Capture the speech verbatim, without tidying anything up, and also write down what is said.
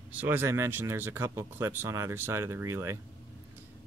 So as I mentioned, there's a couple clips on either side of the relay.